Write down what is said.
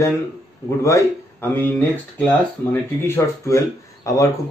Then good bye. আমি next class মানে tricky shorts 12 আবার খুব।